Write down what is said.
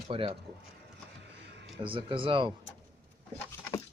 Порядку. Заказав.